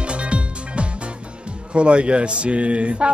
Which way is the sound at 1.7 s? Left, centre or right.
Right.